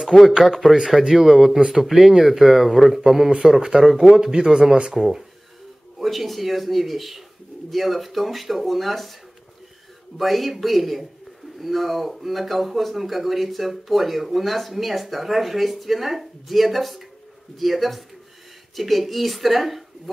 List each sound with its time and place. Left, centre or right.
0.4 s speech: centre
3.3 s speech: right
5.9 s speech: centre
10.1 s speech: centre